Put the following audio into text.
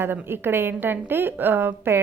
ఇక్కడ ఏంటంటే.